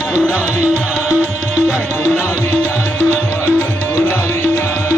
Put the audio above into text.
थोडा विचार, कर थोडा विचार मानवा, कर थोडा विचार.